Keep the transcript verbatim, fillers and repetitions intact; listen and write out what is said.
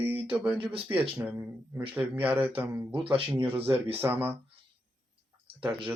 I to będzie bezpieczne. Myślę, w miarę tam butla się nie rozerwie sama. Także.